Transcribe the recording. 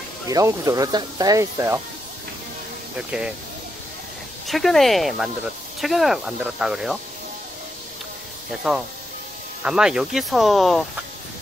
이런 구조로 짜여 있어요. 이렇게 최근에 만들었다 그래요. 그래서 아마 여기서.